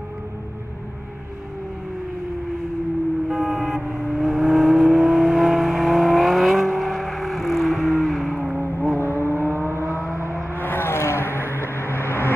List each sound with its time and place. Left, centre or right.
3.3 s vehicle: centre
8.9 s vehicle: left
9.2 s vehicle: right
10.6 s vehicle: left